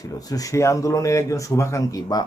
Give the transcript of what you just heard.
তো সেই আন্দোলনের একজন শুভাকাঙ্ক্ষী বা